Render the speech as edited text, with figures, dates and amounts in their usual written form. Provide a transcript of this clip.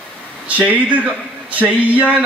ചെയ്യാൻ.